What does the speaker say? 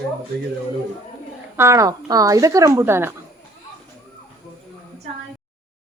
ആണോ? ആ, ഇതൊക്കെ റംബൂട്ടാനാ.